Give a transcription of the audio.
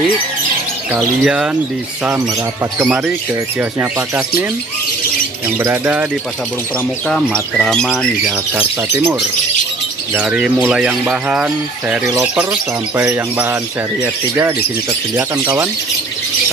Kalian bisa merapat kemari ke kiosnya Pak Kasmin yang berada di Pasar Burung Pramuka, Matraman, Jakarta Timur. Dari mulai yang bahan seri loper sampai yang bahan seri F3 di sini tersediakan kawan.